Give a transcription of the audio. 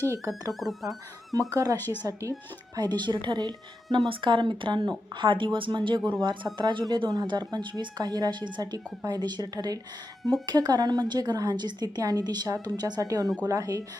एकत्र कृपा मकर राशीसाठी फायदेशीर ठरेल. नमस्कार मित्रांनो, हा दिवस म्हणजे गुरुवार 17 जुलै 2025 काही राशींसाठी खूप फायदेशीर ठरेल. मुख्य कारण म्हणजे ग्रहांची स्थिती आणि दिशा तुमच्यासाठी अनुकूल आहे.